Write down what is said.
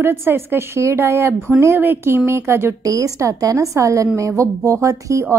खूबसूरत सा इसका शेड आया है। भुने हुए कीमे का जो टेस्ट आता है ना सालन में, वो बहुत ही।